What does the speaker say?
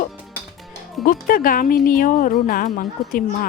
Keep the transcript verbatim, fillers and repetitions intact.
ಗುಪ್ತಗಾಮಿನಿಯೋ ಋಣ ಮಂಕುತಿಮ್ಮ.